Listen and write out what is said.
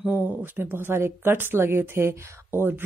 हो, उसमें बहुत सारे कट्स लगे थे और।